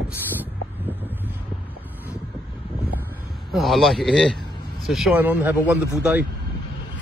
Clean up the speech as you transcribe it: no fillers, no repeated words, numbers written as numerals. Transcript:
Oh, I like it here. So shine on, have a wonderful day.